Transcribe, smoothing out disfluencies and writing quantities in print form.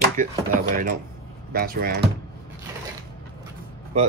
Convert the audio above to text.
Hook it, that way I don't bounce around. But